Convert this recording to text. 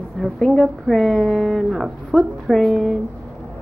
Her fingerprint, her footprint.